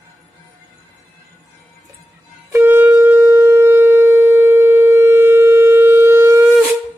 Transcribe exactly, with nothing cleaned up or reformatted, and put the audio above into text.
(no speech)